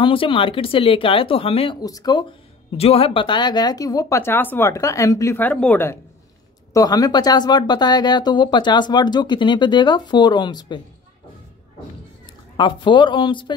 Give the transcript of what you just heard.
हम उसे मार्केट से लेके आए तो हमें उसको जो है बताया गया कि वो 50 वाट का एम्पलीफायर बोर्ड है। तो हमें 50 वाट बताया गया, तो वो 50 वाट जो कितने पे देगा, 4 ओम्स पे। अब 4 ओम्स पे।